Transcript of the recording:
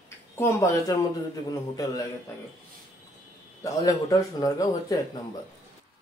কম বাজেটের মধ্যে যদি কোনো হোটেল লাগে থাকে তাহলে হোটেল সোনারগাঁও হচ্ছে এক নম্বর।